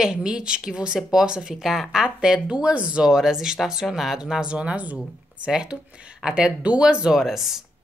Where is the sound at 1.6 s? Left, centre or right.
Centre.